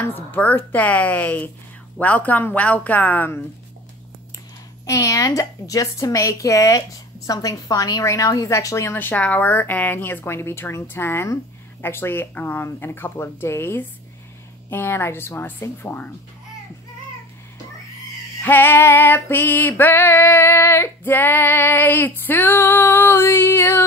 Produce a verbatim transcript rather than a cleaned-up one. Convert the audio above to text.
Birthday. Welcome, welcome. And just to make it something funny, right now he's actually in the shower and he is going to be turning ten, actually um, in a couple of days. And I just want to sing for him. Happy birthday to you.